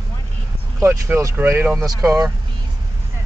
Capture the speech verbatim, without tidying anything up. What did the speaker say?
Clutch feels great on this car.